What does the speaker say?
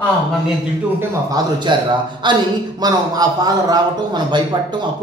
మరి నేను తింటూ ఉంటే మా ఫాదర్ వచ్చారురా అని మనం ఆ ఫాదర్ రావటం, మనం భయపడటం. అప్పుడు.